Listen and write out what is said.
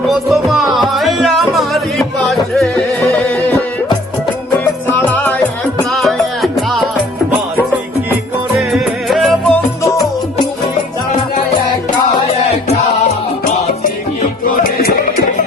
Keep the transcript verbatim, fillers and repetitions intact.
তোমায় আমারই পাশে। তুমি ছাড়া একা একা বাঁচি কি করে বন্ধু, তুমি ছাড়া একা একা বাঁচি কি করে?